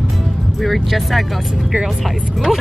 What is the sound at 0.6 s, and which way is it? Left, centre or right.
Speech, centre.